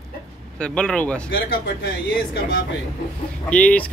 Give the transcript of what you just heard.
बल रहो बस। घर का पट्टा है ये, इसका बाप है। ये।